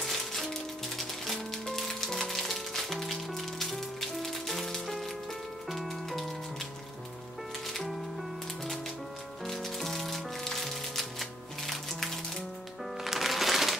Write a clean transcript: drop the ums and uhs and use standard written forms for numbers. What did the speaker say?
(no speech)